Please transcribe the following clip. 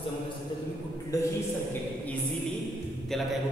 जमत असेल तर तुम्ही कुठलंही सर्किट इझिली त्याला काय.